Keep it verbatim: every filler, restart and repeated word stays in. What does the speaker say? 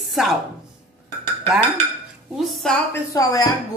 Sal, tá? O sal, pessoal, é a